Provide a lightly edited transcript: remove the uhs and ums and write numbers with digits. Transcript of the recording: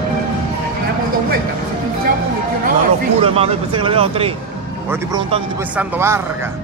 Le damos dos vueltas, me siento hinchado como que no. Una locura, hermano. Yo pensé que le había dado tres. Ahora estoy preguntando y estoy pensando, varga.